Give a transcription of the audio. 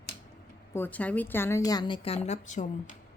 โปรดใช้วิจารณญาณในการรับชม